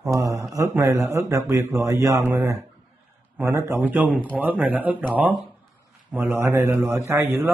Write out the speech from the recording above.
Wow, ớt này là ớt đặc biệt loại giòn này nè, mà nó trộn chung, còn ớt này là ớt đỏ, mà loại này là loại cay dữ lắm.